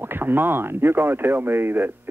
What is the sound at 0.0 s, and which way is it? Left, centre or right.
Speech, right.